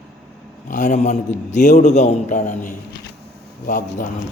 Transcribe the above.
ఆయన మనకు దేవుడుగా ఉంటాడని వాగ్దానం.